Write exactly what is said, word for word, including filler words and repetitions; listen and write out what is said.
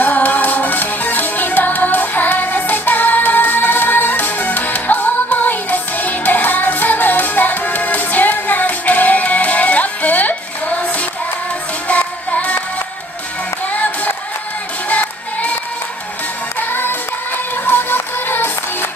君と話せた思い出して弾む単純なんて。ラップ。もしかしたらやぶになって考えるほど苦しい。